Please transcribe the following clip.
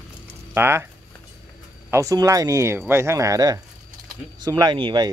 ป๋า เอาซุ้มไล่นี่ไว้ทางหน้าเด้อ ซุ้มไล่นี่ไว้